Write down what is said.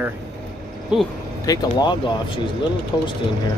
Ooh, take a log off. She's a little toasty in here.